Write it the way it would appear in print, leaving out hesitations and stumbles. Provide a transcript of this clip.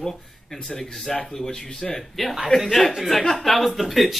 And said exactly what you said. Yeah, I think so too. Exactly. That was the pitch.